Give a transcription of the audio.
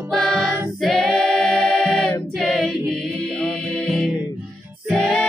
Pan sem thei hi. Amen.